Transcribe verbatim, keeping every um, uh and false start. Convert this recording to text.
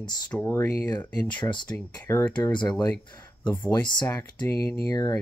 Story, uh, interesting characters. I like the voice acting here.